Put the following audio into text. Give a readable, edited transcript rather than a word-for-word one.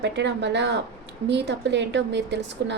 పెట్టడం వల్ల మీ తప్పులేంటో మీరు తెలుసుకున్నారు.